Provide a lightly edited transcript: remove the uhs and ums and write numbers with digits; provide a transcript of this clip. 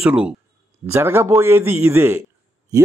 జరగబోయేది ఇదే.